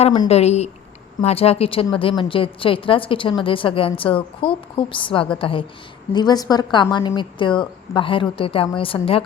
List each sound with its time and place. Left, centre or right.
0.0 s a woman's voice: left